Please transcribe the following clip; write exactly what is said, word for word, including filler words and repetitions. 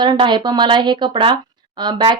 आहे, पण मला हे कपडा बॅक.